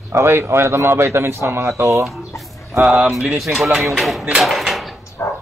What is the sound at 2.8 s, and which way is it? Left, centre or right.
A man's voice, centre.